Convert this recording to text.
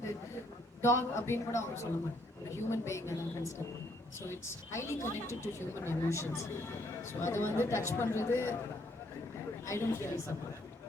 Talk அப்படின்னு கூட அவங்க சொல்ல மாட்டாங்க. ஒரு ஹியூமன் பீயிங்கை தான் கன்சிடர் பண்ணுவாங்க. So it's highly connected to human emotions. So அதை வந்து டச் பண்ணுறது I don't really support.